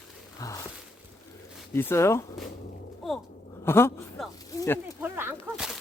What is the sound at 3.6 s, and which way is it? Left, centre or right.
Speech, left.